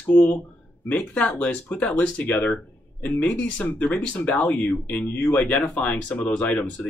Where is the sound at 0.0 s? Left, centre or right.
Left.